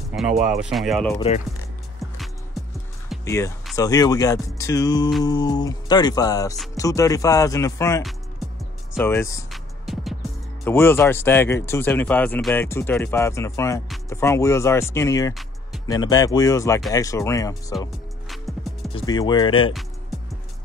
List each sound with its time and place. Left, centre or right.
0.1 s speech: centre
2.6 s music: centre
3.1 s speech: centre
8.9 s music: centre
10.6 s speech: centre
17.7 s music: centre
18.9 s speech: centre
20.1 s music: centre